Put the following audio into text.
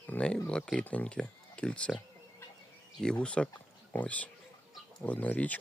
У неї блакитненьке кільце. І гусак ось. Однорічка.